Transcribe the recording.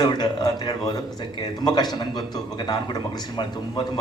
ಅಂತ ಹೇಳ್ಬೋದು. ಅದಕ್ಕೆ ತುಂಬ ಕಷ್ಟ ನಂಗೆ ಗೊತ್ತು. ಇವಾಗ ನಾನು ಕೂಡ ಮಕ್ಕಳು ಸಿನಿಮಾ ತುಂಬ ತುಂಬ.